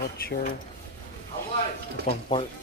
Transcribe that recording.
Chair. Pang park.